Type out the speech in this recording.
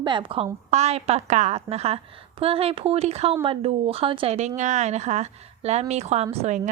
แบบของป้ายประกาศนะคะ เพื่อให้ผู้ที่เข้ามาดูเข้าใจได้ง่ายนะคะ และมีความสวยงาม